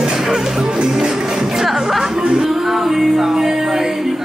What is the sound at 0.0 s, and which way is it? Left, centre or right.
Music, centre.